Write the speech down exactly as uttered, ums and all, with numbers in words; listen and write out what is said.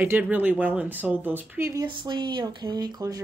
I did really well and sold those previously. Okay, close your